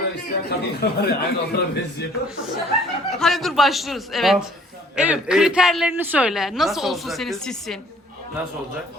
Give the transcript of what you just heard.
İsteyen kadınlar var ya, aynı onlara benziyor. Hadi dur, başlıyoruz. Evet. Evet, Eyüp, kriterlerini söyle. Nasıl olsun senin olacak kız? sisin? Nasıl olacak?